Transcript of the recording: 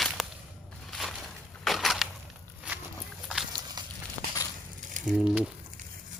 લીંબુ.